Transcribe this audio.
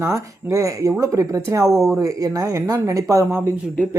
இங்கே எவ்வளோ பெரிய பிரச்சனை ஆகும், ஒரு என்னன்னு நினைப்பாருமா அப்படின்னு சொல்லிட்டு.